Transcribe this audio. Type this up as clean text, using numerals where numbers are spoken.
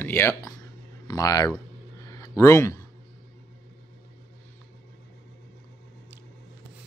Yep, my room.